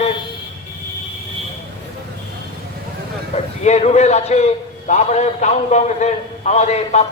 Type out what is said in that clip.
রুবেল আছে, তারপরে টাউন কংগ্রেসের আমাদের।